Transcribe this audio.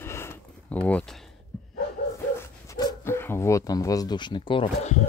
Вот. Вот он, воздушный короб.